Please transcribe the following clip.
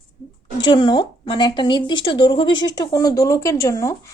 জন্য, মানে একটা নির্দিষ্ট দৈর্ঘ্য বিশিষ্ট কোনো দোলকের জন্য।